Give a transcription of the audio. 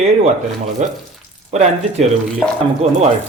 7 വറ്റൽമുളക്, ഒരു 5 ചെറുള്ളി നമുക്കൊന്ന് വഴറ്റാം.